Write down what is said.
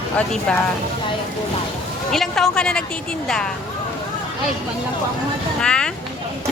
O, diba? Ilang taon ka na nagtitinda? Ay, buwan lang po ako, madam. Ha?